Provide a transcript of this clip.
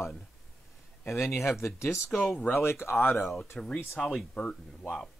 And then you have the Disco Relic Auto, Tyrese Haliburton. Wow.